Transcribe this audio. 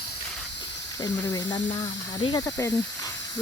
เป็นบริเวณด้านหน้านะคะนี่ก็จะเป็น